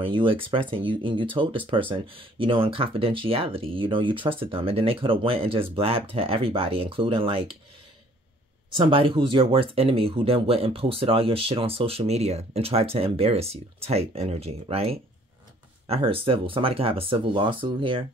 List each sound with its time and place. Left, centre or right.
0.0 s speech: right
8.7 s speech: right